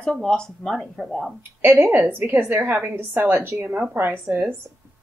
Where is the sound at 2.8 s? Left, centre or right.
Right.